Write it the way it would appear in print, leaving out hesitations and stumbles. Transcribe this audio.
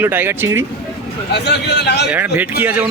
Tiger চিংড়ি, এখানে ভেটকি আছে।